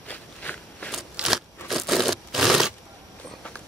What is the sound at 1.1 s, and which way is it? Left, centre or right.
Crunch, centre.